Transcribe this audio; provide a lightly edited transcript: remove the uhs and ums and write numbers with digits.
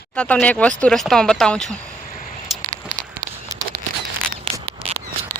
તો તમને એક વસ્તુ રસ્તામાં બતાવું છું.